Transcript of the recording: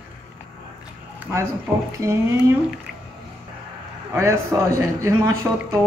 Mais um pouquinho. Olha só, gente, desmanchou